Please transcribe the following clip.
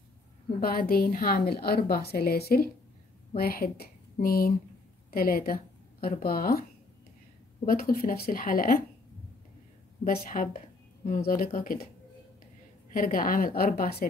وبعدين هعمل 4 سلاسل، 1 2 3 4، وبدخل في نفس الحلقة بسحب منزلقة كده. هرجع اعمل 4 سلاسل.